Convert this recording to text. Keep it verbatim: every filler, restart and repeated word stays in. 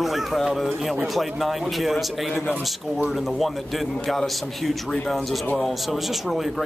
Really proud of, you know, we played nine kids, eight of them scored, and the one that didn't got us some huge rebounds as well. So it was just really a great.